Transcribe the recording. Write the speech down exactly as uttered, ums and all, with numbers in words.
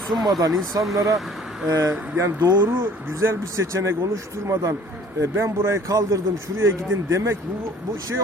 Sunmadan, insanlara e, yani doğru güzel bir seçenek oluşturmadan e, ben burayı kaldırdım şuraya gidin demek bu, bu şey.